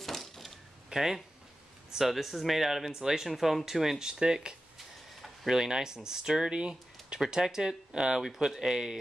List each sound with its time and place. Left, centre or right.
0.0 s a sound: centre
0.8 s speech: centre
4.0 s speech: centre
4.7 s tick-tock: centre
5.5 s speech: centre